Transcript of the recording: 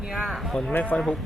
คนไม่ค่อยพลุก